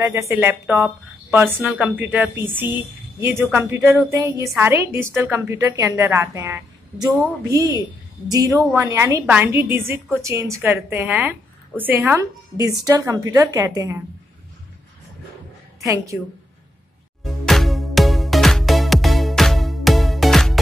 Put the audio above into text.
जैसे laptop, personal computer, PC, ये जो कंप्यूटर होते हैं ये सारे डिजिटल कंप्यूटर के अंदर आते हैं। जो भी 0 1 यानी बाइनरी डिजिट को चेंज करते हैं उसे हम डिजिटल कंप्यूटर कहते हैं। Thank you.